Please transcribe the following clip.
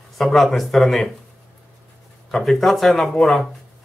С обратной стороны комплектация набора.